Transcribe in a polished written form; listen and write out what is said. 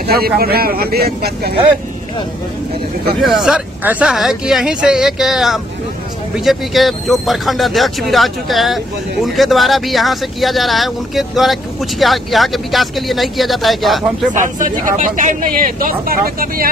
सब काम नहीं कर सकता। सर ऐसा है कि यहीं से एक बीजेपी के जो प्रखंड अध्यक्ष भी रह चुके हैं, उनके द्वारा भी यहाँ से किया जा रहा है, उनके द्वारा कुछ क्या यहाँ के विकास के लिए नहीं किया जाता है क्या? आप हमसे बात कीजिए, आप टाइम नहीं है, 10 बार में कभी।